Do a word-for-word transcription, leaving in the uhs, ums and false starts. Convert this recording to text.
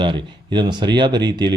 ಇದನ್ನು ಸರಿಯಾದ ರೀತಿಯಲ್ಲಿ.